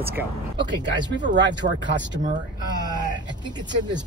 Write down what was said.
Let's go. Okay, guys, we've arrived to our customer. I think it's in this